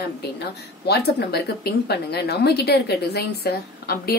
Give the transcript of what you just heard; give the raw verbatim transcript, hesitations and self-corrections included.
அப்படின்னா வாட்ஸ்அப் நம்பருக்கு பிங் பண்ணுங்க. நம்ம கிட்ட இருக்க டிசைன்ஸை அப்படியே.